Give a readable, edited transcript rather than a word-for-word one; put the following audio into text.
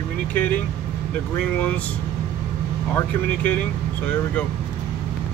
Communicating. The green ones are communicating. So here we go.